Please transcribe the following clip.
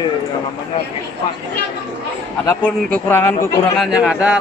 Yang namanya Adapun kekurangan-kekurangan yang ada.